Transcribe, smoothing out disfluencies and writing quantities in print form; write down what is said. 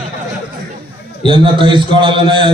यांना काहीच कळालं नाही.